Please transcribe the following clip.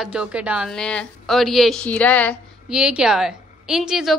जो के डालने हैं। और ये शीरा है, ये क्या है? इन चीज़ों।